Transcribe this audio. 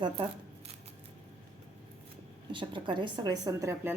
जातात. अशा प्रकारे सगळे संत्रे आपल्याला.